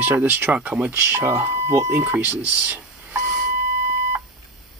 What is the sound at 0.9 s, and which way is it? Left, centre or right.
Speech, right.